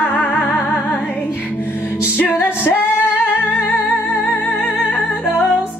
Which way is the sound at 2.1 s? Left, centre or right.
Left.